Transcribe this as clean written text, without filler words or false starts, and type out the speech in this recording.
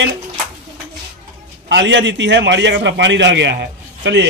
आलिया जीती है, मारिया का थोड़ा पानी रह गया है। चलिए।